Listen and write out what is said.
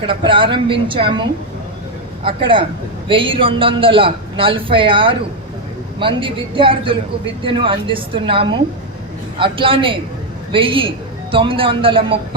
అక్కడ ప్రారంభించాము. అక్కడ 1246 మంది విద్యార్థులకు విద్యను అందిస్తున్నాము. అట్లానే 1930.